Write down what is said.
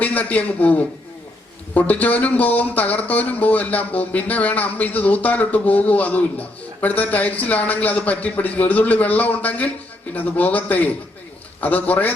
തട്ടി അങ്ങ് പോകും. പൊട്ടിച്ചവനും പോകും, തകർത്തവനും പോകും, എല്ലാം പോകും. പിന്നെ വേണം അമ്മ ഇത് തൂത്താലിട്ട് പോകുമോ? അതുമില്ല. ഇപ്പോഴത്തെ ടൈൽസിലാണെങ്കിൽ അത് പറ്റിപ്പിടിക്കും. ഒരു തുള്ളി വെള്ളം ഉണ്ടെങ്കിൽ പിന്നെ അത് പോകത്തേയില്ല. അത് കുറെ.